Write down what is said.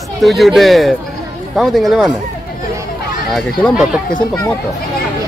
7D. Kamu tinggal di mana? Oke, Kulamba ke sini pakai motor.